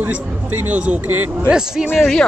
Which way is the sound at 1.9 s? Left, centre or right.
Centre.